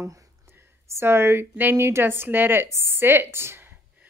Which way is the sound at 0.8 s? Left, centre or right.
Right.